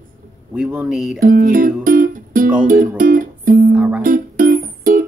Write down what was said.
We will need a few golden rules, all right?